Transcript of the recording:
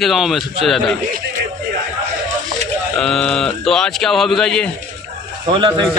के गाँव में सबसे ज़्यादा। तो आज क्या भाव बिका ये? 1600।